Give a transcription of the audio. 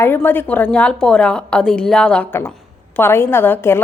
അഴിമതി കുറഞ്ഞാൽ പോരാ, അത് ഇല്ലാതാക്കണം. പറയുന്നത് കേരള.